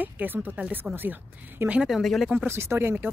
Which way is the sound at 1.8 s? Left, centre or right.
Centre.